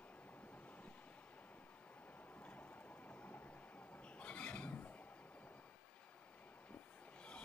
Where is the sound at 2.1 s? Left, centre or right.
Left.